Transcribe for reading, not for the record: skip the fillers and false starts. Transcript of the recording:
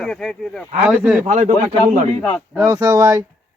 আগে তুমি ফালাই দাও কাকা মুন্দাড়ি। দাও ভাই।